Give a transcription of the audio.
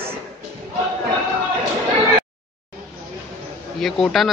ये कोटा।